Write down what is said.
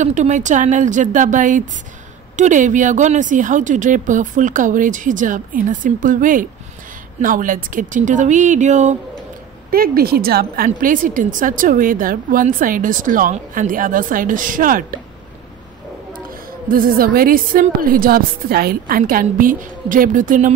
Welcome to my channel Jeddah Bites. Today we are going to see how to drape a full coverage hijab in a simple way. Now let's get into the video. Take the hijab and place it in such a way that one side is long and the other side is short. This is a very simple hijab style and can be draped within a